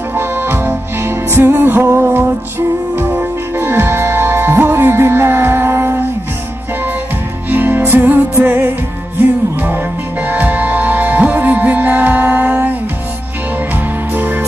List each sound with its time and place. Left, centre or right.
0.1 s music: right
7.4 s music: right
10.2 s music: right
14.1 s music: right